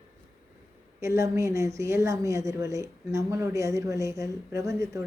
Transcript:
எல்லாமே எனர்ஜி, எல்லாமே அதிர்வலை. நம்மளுடைய அதிர்வலைகள் பிரபஞ்சத்தோட.